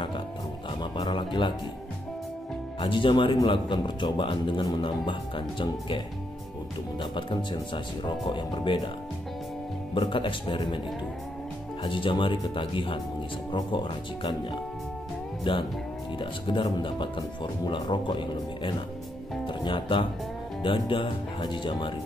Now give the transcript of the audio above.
Terutama para laki-laki. Haji Jamari melakukan percobaan dengan menambahkan cengkeh untuk mendapatkan sensasi rokok yang berbeda. Berkat eksperimen itu, Haji Jamari ketagihan mengisap rokok racikannya dan tidak sekedar mendapatkan formula rokok yang lebih enak. Ternyata dada Haji Jamari